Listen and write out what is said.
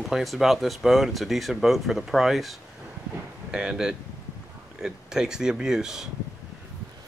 Complaints about this boat. It's a decent boat for the price, and it takes the abuse.